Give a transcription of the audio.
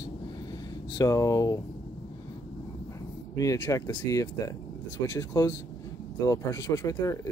So we need to check to see if the switch is closed. The little pressure switch right there.